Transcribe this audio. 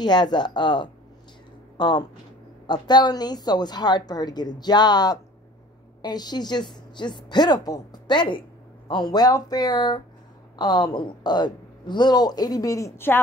Has a felony, so it's hard for her to get a job. And she's just pitiful, pathetic, on welfare, a little itty bitty child.